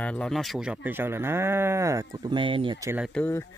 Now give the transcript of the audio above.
Los noj su zom pes zaws lawm na. Kuv tus me niam tsev lawv twb.